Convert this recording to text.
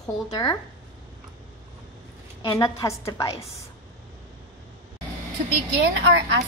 Holder, and a test device. To begin our